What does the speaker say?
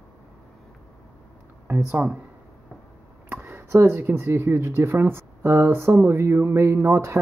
And it's on. So as you can see, a huge difference. Some of you may not